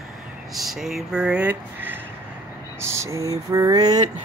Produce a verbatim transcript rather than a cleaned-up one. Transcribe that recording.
Savor it. Savor it.